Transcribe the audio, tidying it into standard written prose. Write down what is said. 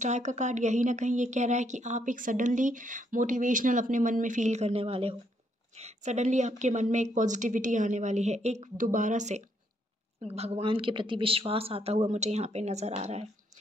Star का card यही ना कहीं ये कह रहा है कि आप एक सडनली मोटिवेशनल अपने मन में फील करने वाले हो। सडनली आपके मन में एक पॉजिटिविटी आने वाली है, एक दोबारा से भगवान के प्रति विश्वास आता हुआ मुझे यहाँ पे नज़र आ रहा है।